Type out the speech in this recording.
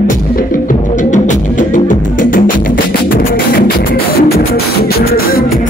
(no speech)